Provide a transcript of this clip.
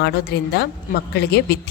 ಮಾಡೋದ್ರಿಂದ ಮಕ್ಕಳಿಗೆ.